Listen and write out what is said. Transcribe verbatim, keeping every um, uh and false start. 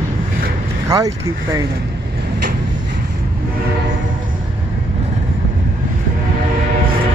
Kaikki.